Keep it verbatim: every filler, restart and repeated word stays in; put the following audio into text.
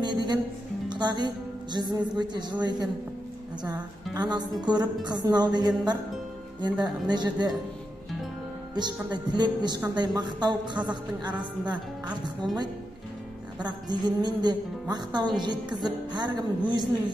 Деген құдағи, жүзіңіз өте жылы екен. Жаңағы анасын көріп қызын ал деген бар. Енді мына жерде ешқандай тілек, ешқандай мақтау қазақтың арасында артық болмайды. Бірақ дегенмен де мақтауын жеткізіп, әркім өзінің.